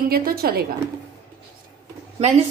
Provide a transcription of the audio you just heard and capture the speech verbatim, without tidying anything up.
तो चलेगा। मैंने।